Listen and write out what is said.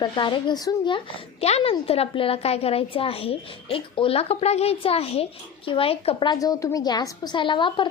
प्रकारे घासून घ्या. त्यानंतर आपल्याला काय करायचं आहे, एक ओला कपडा घ्यायचा आहे किंवा एक कपडा जो तुम्ही गॅस पुसायला वापरता.